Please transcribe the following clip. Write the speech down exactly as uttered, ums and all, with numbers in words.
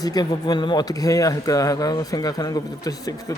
부분은 어떻게 해야 할까 하고 생각하는 것부터 시작해서.